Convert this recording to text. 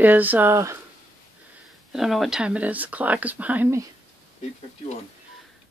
Is, I don't know what time it is. The clock is behind me. 8:51.